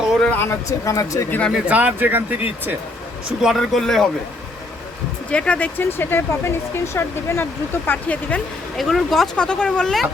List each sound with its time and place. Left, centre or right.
0.3 s speech: left
0.7 s speech: left
1.3 s speech: centre
1.7 s speech: right
3.4 s speech: centre
5.3 s speech: centre; by 7.4 s left
7.9 s speech: centre
8.8 s speech: centre